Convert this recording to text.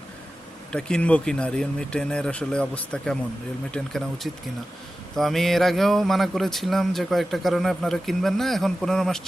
এটা কিনবো কিনা, রিয়েলমি 10-এর আসলে অবস্থা কেমন, রিয়েলমি 10 কেনা উচিত কিনা। তো আমি এর আগেও মানা করেছিলাম যে কয়েকটা কারণে আপনারা কিনবেন না। এখন 15 মাস।